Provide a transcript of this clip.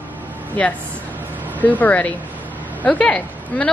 Yes, poop already. Okay, I'm gonna